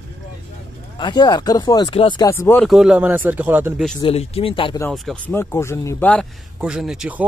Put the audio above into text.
Akalar, 40% kraskasi bor, ko'ringlar mana sizlarga holatini 552 ming, tarpidan ustki qismi, кожаный bar, кожаный чехол.